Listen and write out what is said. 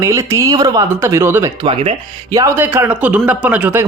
ಮನೆಯಲ್ಲಿ ತೀವ್ರವಾದಂಥ ವಿರೋಧ ವ್ಯಕ್ತವಾಗಿದೆ. ಯಾವುದೇ ಕಾರಣಕ್ಕೂ ದುಂಡಪ್ಪನ ಜೊತೆಗೆ